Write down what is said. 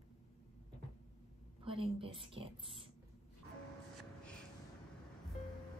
Pudding biscuits.